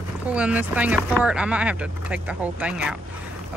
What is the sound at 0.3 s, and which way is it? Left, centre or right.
Speech, centre.